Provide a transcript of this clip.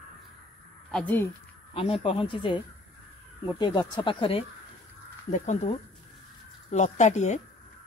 ଆଜି ଆମେ ପହଞ୍ଚିଛେ ଗୋଟିଏ ଗଛ ପାଖରେ। ଦେଖନ୍ତୁ, ଲତାଟିଏ।